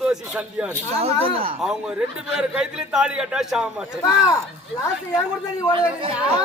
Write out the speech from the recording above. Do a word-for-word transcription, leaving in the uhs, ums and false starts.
தோசி சந்தியாடு. அவங்க ரெண்டு பேரும் கைத்திலையும் தாலி கட்டா சாக மாட்டேன். லாஸ்ட் ஏன் கொடுத்தா நீ ஓட வைக்கிறியா?